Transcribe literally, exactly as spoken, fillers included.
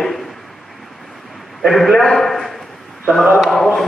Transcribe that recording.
Επιπλέον, σε μεγάλο βαθμό.